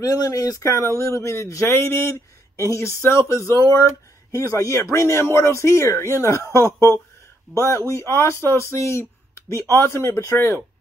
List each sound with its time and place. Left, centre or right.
0.0 s speech: left